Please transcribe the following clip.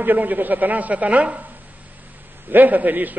Άγγελον και τον σατανάν σατανά, δεν θα θελήσω.